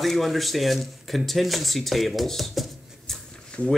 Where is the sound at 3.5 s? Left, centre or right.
Centre.